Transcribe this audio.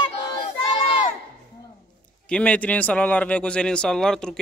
Kıymetli insanlar ve güzel insanlar, Türkiye.